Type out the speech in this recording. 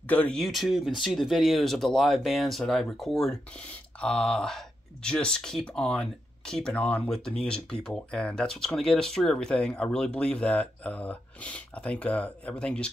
Go to YouTube and see the videos of the live bands that I record. Just keep on keeping on with the music, people. And that's what's going to get us through everything. I really believe that. I think everything just